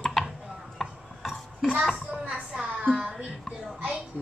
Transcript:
Pera ko. Plus yung nasa withdraw. Ay,